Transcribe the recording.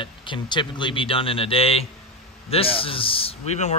Can typically be done in a day. This is, we've been working.